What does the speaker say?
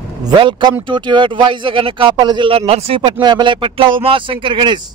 Welcome to TV Vizag Anakapalli జిల్లా Narsipatnam MLA పెట్ల ఉమాశంకర్ గణేష్.